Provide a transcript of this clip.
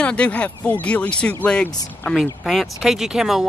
I do have full ghillie suit legs. I mean, pants. KG Camo